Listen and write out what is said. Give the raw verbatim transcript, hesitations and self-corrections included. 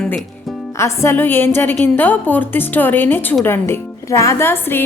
అస్సలు ఏం జరిగిందో పూర్తి స్టోరీని చూడండి. రాధా శ్రీ.